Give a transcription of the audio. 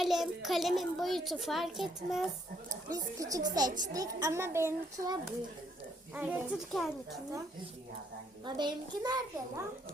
Kalemin boyutu fark etmez. Biz küçük seçtik ama benimki büyük. Getir kendikini. Ha, benimki nerede lan?